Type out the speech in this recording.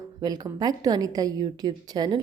Welcome back to Anitha YouTube channel.